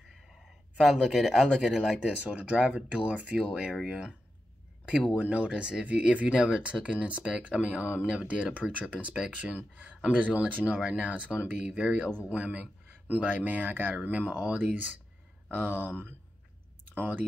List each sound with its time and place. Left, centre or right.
0.7 s speech: centre
2.0 s speech: centre
5.1 s speech: centre